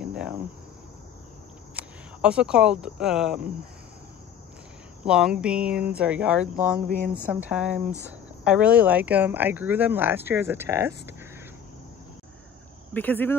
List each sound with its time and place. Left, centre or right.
0.0 s cricket: centre
1.8 s speech: centre
5.0 s speech: centre
6.9 s speech: right
7.2 s speech: centre
12.9 s speech: centre